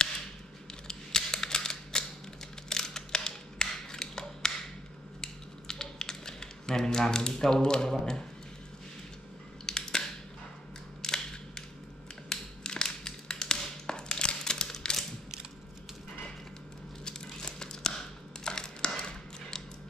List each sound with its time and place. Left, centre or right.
0.8 s a sound: centre
5.2 s tap: centre
9.7 s scissors: centre
11.0 s cap gun: centre
12.3 s tap: centre
17.0 s crumpling: centre
18.4 s a sound: centre